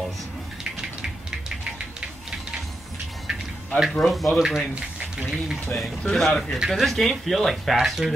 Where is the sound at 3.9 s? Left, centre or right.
Centre.